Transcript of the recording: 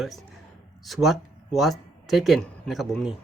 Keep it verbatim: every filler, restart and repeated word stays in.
Sword Was Taken นะครับผมนี่